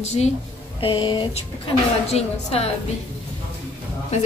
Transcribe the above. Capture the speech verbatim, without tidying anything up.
É tipo caneladinho, sabe? Mas